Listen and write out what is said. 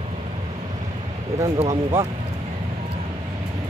Iran rong amuba.